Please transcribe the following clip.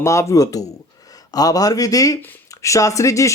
આવ્યું હતું. આભાર વિધિ શાસ્ત્રીજી.